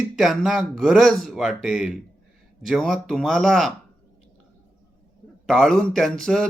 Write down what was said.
त्यांना गरज वाटेल, जेव्हा तुम्हाला टाळून त्यांचं.